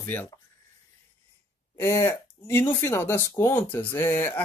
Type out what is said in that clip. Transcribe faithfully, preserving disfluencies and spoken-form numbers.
É, e no final das contas, é,